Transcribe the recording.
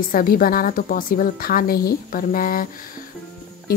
सभी बनाना तो पॉसिबल था नहीं, पर मैं।